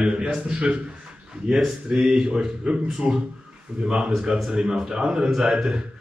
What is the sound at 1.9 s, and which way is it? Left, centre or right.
A man's voice, centre.